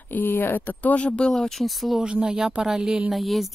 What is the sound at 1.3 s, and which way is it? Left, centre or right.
Speech, centre.